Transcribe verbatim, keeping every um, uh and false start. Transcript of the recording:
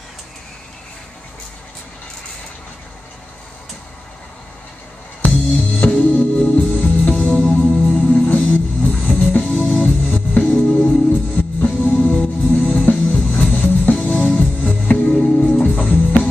(no speech)